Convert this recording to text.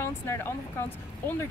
Naar de andere kant onder.